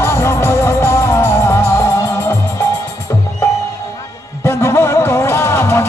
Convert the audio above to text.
ᱰᱟᱺᱜᱩᱣᱟᱹ ᱠᱚᱲᱟ ᱢᱚᱱᱮ।